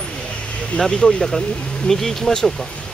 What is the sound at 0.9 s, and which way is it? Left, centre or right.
Speech, centre.